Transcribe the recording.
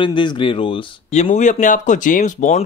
In these grey roles. ये movie अपने आप को जेम्स बॉन्ड